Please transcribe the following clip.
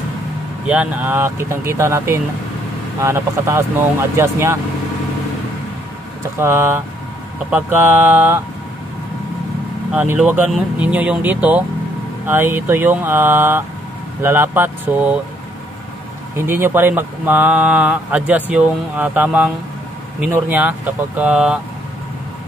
Yan, kitang-kita natin, napakataas nung adjust niya. At saka kapag niluwagan ninyo yung dito ay ito yung lalapat. So hindi nyo pa rin ma-adjust yung tamang minor niya kapag.